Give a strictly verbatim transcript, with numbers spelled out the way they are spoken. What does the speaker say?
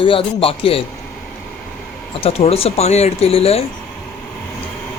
अजून बाकी आहेत. आता थोडंसं पाणी ॲड केलेलं आहे.